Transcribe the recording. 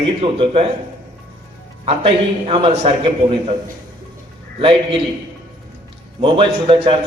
सांगितलं होतं काय, आताही आम्हाला सारखे फोन येतात, लाईट गेली, मोबाईलसुद्धा चार्ज.